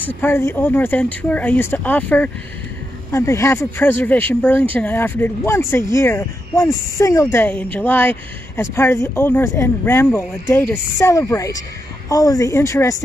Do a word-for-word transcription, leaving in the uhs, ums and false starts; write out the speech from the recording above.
This is part of the Old North End tour I used to offer on behalf of Preservation Burlington. I offered it once a year, one single day in July, as part of the Old North End Ramble, a day to celebrate all of the interesting